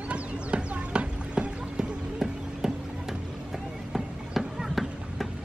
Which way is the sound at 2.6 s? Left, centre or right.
Centre.